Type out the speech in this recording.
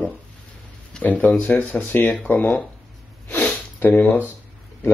Entonces así es como tenemos.